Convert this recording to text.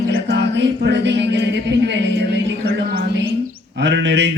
எங்களுக்காக இப்பொழுதும் எங்கள் இறப்பின் வேளையிலும் வேண்டிக் கொள்ளும். ஆமென். அருள் நிறைந்த.